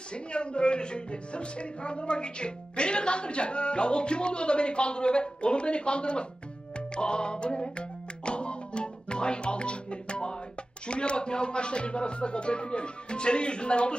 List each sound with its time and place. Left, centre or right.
0.1 s speech: left
6.7 s music: left
10.8 s speech: left